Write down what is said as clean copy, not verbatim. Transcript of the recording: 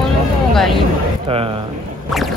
この方がいいもん。うん。